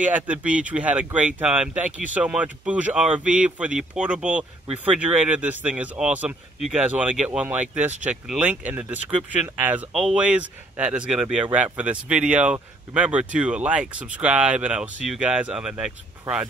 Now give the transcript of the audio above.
At the beach, we had a great time. Thank you so much, BougeRV, for the portable refrigerator. This thing is awesome. If you guys want to get one like this, check the link in the description. As always, that is going to be a wrap for this video. Remember to like, subscribe, and I will see you guys on the next project.